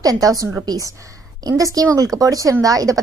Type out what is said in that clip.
10,000 rupees. இந்த scheme உங்களுக்கு பிடிச்சிருந்தா இதை.